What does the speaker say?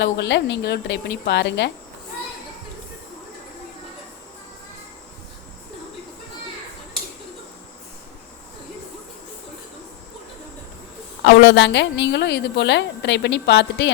அளவுகளில் நீங்களும் ட்ரை பண்ணி பாருங்கள். அவ்வளோதாங்க. நீங்களும் இது போல் ட்ரை பண்ணி பார்த்துட்டு.